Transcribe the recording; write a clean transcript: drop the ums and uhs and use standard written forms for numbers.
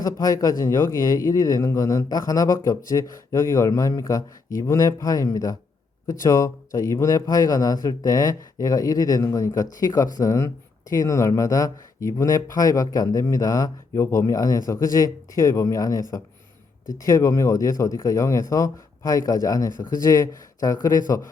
파이까지는 여기에 1이 되는 거는 딱 하나밖에 없지. 여기가 얼마입니까? 2분의 파이입니다. 그쵸? 자, 2분의 파이가 나왔을 때 얘가 1이 되는 거니까 t 값은 t는 얼마다? 2분의 파이밖에 안 됩니다. 요 범위 안에서. 그지? t의 범위 안에서. t의 범위가 어디에서 어디까? 0에서 파이까지 안에서. 그지? 자, 그래서.